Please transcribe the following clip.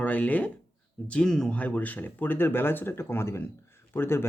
নড়াইলে, জিন নুহাই বরিশালে। পরীদের বেলায় ছোট একটা কমা দিবেন। পরীদের।